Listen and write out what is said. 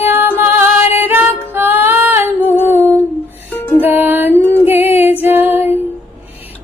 আমার রাখাল মন গান গেয়ে যায়।